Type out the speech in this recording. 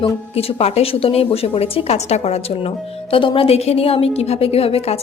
এবং কিছু পাটের সুতো নিয়ে বসে পড়েছি কাজটা করার জন্য। তো তোমরা দেখে নিও আমি কিভাবে কিভাবে কাজ।